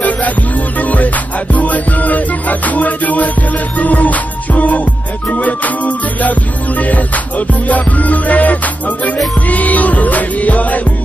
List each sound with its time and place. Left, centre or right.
0.7 s music: left